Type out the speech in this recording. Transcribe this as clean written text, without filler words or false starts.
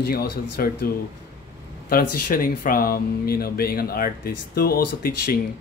Also, sir, to transitioning from being an artist to also teaching.